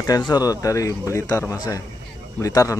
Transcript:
Dancer dari Blitar Mas ya. Blitar dan